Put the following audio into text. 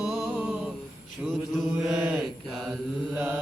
শুধু এক আল্লাহ।